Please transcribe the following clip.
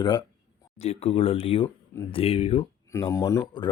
ದಿಕ್ಕುಗಳಲ್ಲಿಯೂ ದೇವಿಯು ನಮ್ಮನ್ನು.